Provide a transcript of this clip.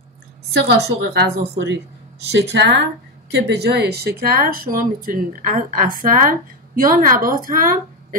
3 قاشق غذاخوری شکر که به جای شکر شما می‌تونید از عسل یا نبات هم.